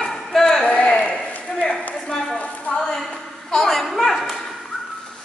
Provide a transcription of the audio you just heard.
Good. Come here. It's my fault. Call him. Call him. Come on.